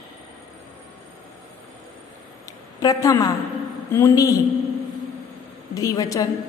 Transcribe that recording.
Prathama Muni દ્વિવચન.